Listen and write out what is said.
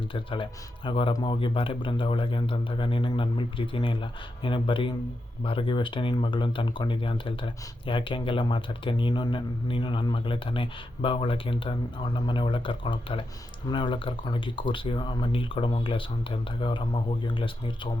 ನಿಂತಿರ್ತಾಳೆ. ಆಗ ಅವರಮ್ಮ ಹೋಗಿ ಬಾರೆ ಬೃಂದ ಒಳಗೆ ಅಂತಂದಾಗ, ನಿನಗೆ ನನ್ನ ಮೇಲೆ ಪ್ರೀತಿನೇ ಇಲ್ಲ, ನಿನಗೆ ಬರೀ ಭಾರ್ಗವಿ ಅಷ್ಟೇ ನಿನ್ನ ಮಗಳು ಅಂತ ಅಂದ್ಕೊಂಡಿದ್ಯಾ ಅಂತ ಹೇಳ್ತಾಳೆ. ಯಾಕೆ ಹಂಗೆಲ್ಲ ಮಾತಾಡ್ತೀಯ, ನೀನು ನನ್ನ ಮಗಳೇ ತಾನೇ, ಬಾ ಒಳಗೆ ಅಂತ ಅವಳನ್ನ ಮನೆ ಒಳಗೆ ಕರ್ಕೊಂಡು ಹೋಗ್ತಾಳೆ. ಮನೆ ಒಳಗೆ ಕರ್ಕೊಂಡೋಗಿ ಕೂರಿಸಿ, ಅಮ್ಮ ನೀರು ಕೊಡಮ್ಮ ಒಂದು ಗ್ಲಾಸು ಅಂತ ಅಂದಾಗ ಅವರಮ್ಮ ಹೋಗಿ ಒಂದು ಗ್ಲಾಸ್ ನೀರು ತೊಗೊಂಬ.